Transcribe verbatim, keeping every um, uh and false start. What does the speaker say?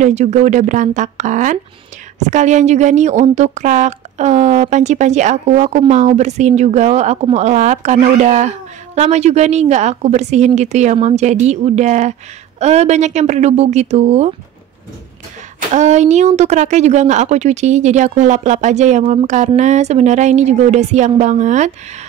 Dan juga udah berantakan. Sekalian juga nih untuk rak eh, panci-panci aku, aku mau bersihin juga, aku mau elap karena udah lama juga nih nggak aku bersihin gitu ya Mam. Jadi udah uh, banyak yang berdebu gitu. Uh, ini untuk raknya juga nggak aku cuci, jadi aku lap-lap aja ya Mam, karena sebenarnya ini juga udah siang banget.